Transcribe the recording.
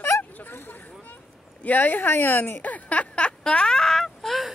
E aí, Rayane?